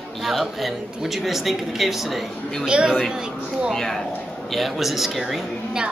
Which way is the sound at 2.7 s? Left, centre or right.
Centre.